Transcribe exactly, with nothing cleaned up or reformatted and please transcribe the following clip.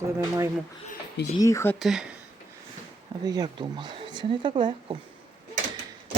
Коли ми маємо їхати. А ви як думали? Це не так легко.